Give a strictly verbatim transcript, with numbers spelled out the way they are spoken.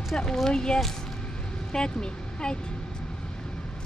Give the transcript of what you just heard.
Oh yes. Let me. Haydi.